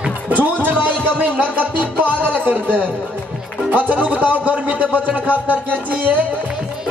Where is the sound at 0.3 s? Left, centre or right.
Right.